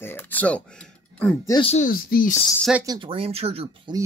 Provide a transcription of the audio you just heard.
that. So, this is the second Ramcharger